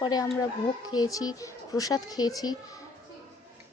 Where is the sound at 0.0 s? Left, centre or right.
Centre.